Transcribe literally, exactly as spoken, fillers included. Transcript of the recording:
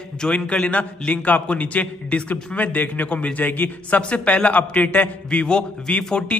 Join कर लेना, link आपको नीचे डिस्क्रिप्शन में देखने को मिल जाएगी। सबसे पहला अपडेट है वीवो वी फोर्टी।